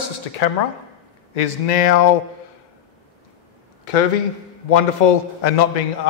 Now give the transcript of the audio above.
To camera is now curvy, wonderful, and not being